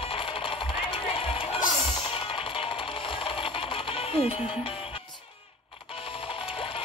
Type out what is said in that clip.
Wait a second.